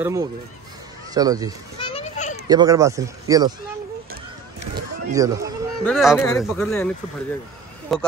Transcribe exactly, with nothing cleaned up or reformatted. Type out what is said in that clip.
गर्म हो गया। चलो जी, ये पकड़ बासिल, ये लो, ये लो। बेटा, पकड़ ले, से फट जाएगा। तो।